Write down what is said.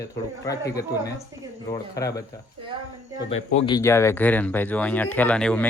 થોડુંક ટ્રાફિક હતું ને રોડ ખરાબ હતા, તો ભાઈ પોગી ગયા હવે ઘરે. ને ભાઈ જો અહીંયા ઠેલા ને એવું.